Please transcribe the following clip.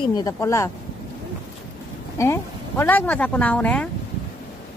입니다. 볼락. 예? 볼락만 자꾸 나오네.